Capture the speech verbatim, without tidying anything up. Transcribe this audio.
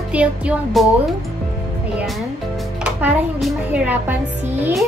Tilt yung bowl. Ayan. Para hindi mahirapan si